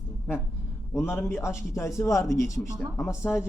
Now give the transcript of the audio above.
Heh. Onların bir aşk hikayesi vardı geçmişte. Aha. Ama sadece